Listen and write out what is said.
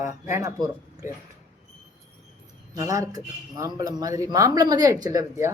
வேணா போகிறோம். அப்படியே நல்லா இருக்கு. மாம்பழம் மாதிரி, மாம்பழம் மாதிரி ஆயிடுச்சுல்ல வித்யா?